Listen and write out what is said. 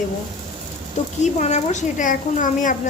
দেবো। তো কি বানাবো সেটা এখনও আমি আপনার।